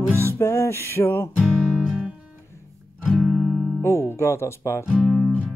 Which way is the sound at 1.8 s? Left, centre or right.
Centre.